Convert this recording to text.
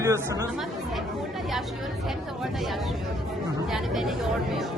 Biliyorsunuz. Ama biz hem burada yaşıyoruz hem de orada yaşıyoruz. Yani beni yormuyor.